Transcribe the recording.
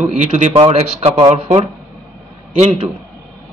E to the power x का power 4 into.